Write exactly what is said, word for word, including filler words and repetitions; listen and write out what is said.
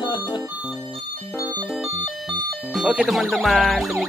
Oke teman-teman, demikian.